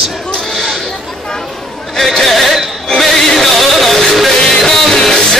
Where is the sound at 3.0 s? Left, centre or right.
Centre.